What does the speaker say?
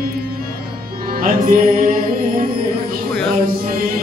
اندیش.